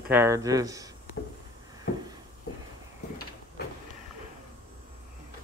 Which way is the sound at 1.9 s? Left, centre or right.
Left.